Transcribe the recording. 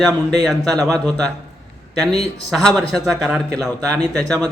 मुंडे यांचा लवाद होता. त्यांनी 6 वर्षाचा करार केला होता आणि त्याच्यामध्ये.